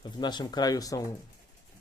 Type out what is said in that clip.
W naszym kraju są.